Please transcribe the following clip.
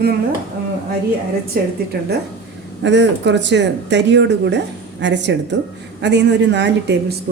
നമ്മൾ അരി അരച്ചെടുത്തിട്ടുണ്ട്. അത് കുറച്ച് തരിയോടുകൂടെ അരച്ചെടുത്തു. അതിൽ നിന്ന് ഒരു 4 ടേബിൾ സ്പൂൺ.